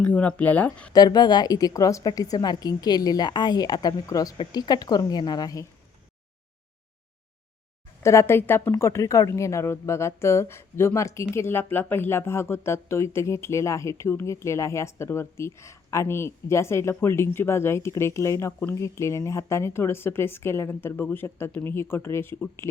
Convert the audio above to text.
घेऊन आपल्याला. तर बघा, इथे क्रॉसपट्टीचं मार्किंग केलेलं आहे. आता मी क्रॉसपट्टी कट करून घेणार आहे. तर आता इथं आपण कटोरी काढून घेणार आहोत. बघा, तर जो मार्किंग केलेला आपला पहिला भाग होता तो इथं घेतलेला आहे, ठेवून घेतलेला आहे अस्तरवरती. आणि ज्या साईडला फोल्डिंगची बाजू आहे तिकडे एक लाईन आखून घेतलेली आणि हाताने थोडंसं प्रेस केल्यानंतर बघू शकता तुम्ही, ही कटोरी अशी उठली.